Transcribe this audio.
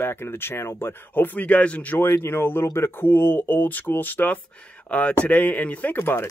Back into the channel. But hopefully you guys enjoyed, you know, a little bit of cool old school stuff today. And you think about it.